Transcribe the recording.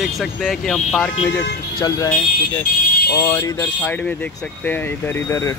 देख सकते हैं कि हम पार्क में जो चल रहे हैं, ठीक है। और इधर साइड में देख सकते हैं, इधर इधर।